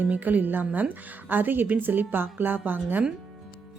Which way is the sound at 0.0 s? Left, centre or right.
Right.